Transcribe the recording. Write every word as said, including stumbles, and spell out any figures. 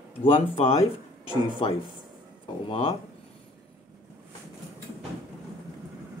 One five three five a awm a.